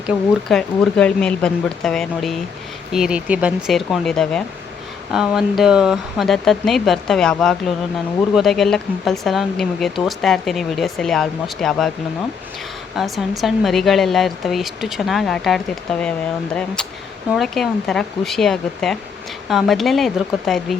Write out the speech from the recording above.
ಊರುಗಳ ಮೇಲೆ ಬಂದ್ಬಿಡ್ತವೆ ನೋಡಿ, ಈ ರೀತಿ ಬಂದು ಸೇರ್ಕೊಂಡಿದ್ದಾವೆ. ಒಂದು ಒಂದು 10-15 ಬರ್ತವೆ ಯಾವಾಗ್ಲೂ. ನಾನು ಊರಿಗೆ ಹೋದಾಗೆಲ್ಲ ಕಂಪಲ್ಸರಿ ನಿಮಗೆ ತೋರಿಸ್ತಾ ಇರ್ತೀನಿ ವೀಡಿಯೋಸಲ್ಲಿ ಆಲ್ಮೋಸ್ಟ್ ಯಾವಾಗ್ಲೂ. ಸಣ್ಣ ಸಣ್ಣ ಮರಿಗಳೆಲ್ಲ ಇರ್ತವೆ, ಎಷ್ಟು ಚೆನ್ನಾಗಿ ಆಟ ಆಡ್ತಿರ್ತವೆ ಅಂದರೆ ನೋಡೋಕ್ಕೆ ಒಂಥರ ಖುಷಿ ಆಗುತ್ತೆ. ಮೊದಲೆಲ್ಲ ಹೆದ್ರುಕೋತಾ ಇದ್ವಿ.